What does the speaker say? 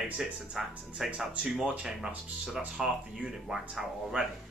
Makes its attacks and takes out 2 more Chainrasps, so that's half the unit wiped out already.